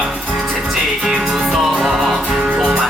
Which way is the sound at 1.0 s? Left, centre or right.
Right.